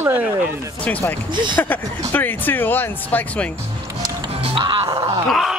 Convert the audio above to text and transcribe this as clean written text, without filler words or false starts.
Swing spike. 3, 2, 1, spike swing.